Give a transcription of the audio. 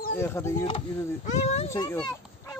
Yeah, you take your.